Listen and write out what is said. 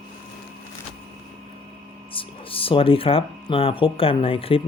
สวัสดีครับ มาพบกันในคลิป